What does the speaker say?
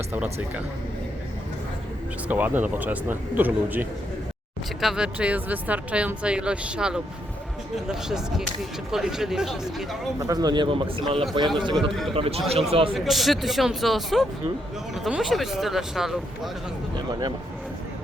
Restauracyjka. Wszystko ładne, nowoczesne, dużo ludzi. Ciekawe, czy jest wystarczająca ilość szalup dla wszystkich i czy policzyli wszystkich. Na pewno nie, bo maksymalna pojemność tego statku to prawie 3000 osób. 3000 osób? No to musi być tyle szalup. Nie ma, nie ma.